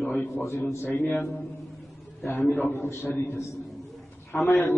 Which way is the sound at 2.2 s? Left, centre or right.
Left.